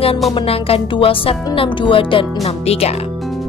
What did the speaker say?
Memenangkan 2 set 6-2 dan 6-3.